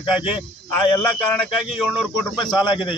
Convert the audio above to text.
ಆ ಎಲ್ಲ ಕಾರಣಕ್ಕಾಗಿ 700 ಕೋಟಿ ರೂಪಾಯಿ ಸಾಲ ಆಗಿದೆ.